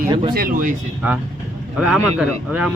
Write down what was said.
ઉપસેલું હોય છે. હા, હવે આમાં કરો, હવે આમાં.